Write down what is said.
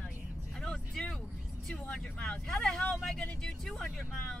I don't do 200 miles. How the hell am I going to do 200 miles?